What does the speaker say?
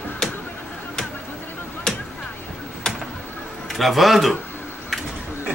Gravando?